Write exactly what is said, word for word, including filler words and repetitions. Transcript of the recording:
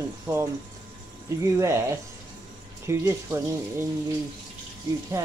From the U S to this one in, in the U K.